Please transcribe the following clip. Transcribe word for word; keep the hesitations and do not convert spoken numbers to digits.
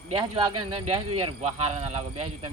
બેસજો આગળ, તમે બેસજો યાર, હારા ના લાગો, બેસજો તમે.